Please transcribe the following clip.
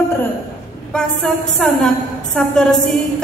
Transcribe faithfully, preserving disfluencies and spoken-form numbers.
Pasek Sanak Saptarsi.